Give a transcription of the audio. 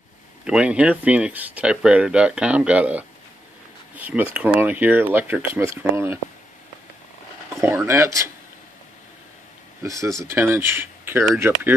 Dwayne here, PhoenixTypewriter.com. Got a Smith Corona here, electric Smith Corona Coronet. This is a 10-inch carriage up here.